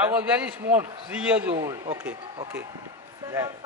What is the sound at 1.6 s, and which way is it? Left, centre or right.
Speech, centre.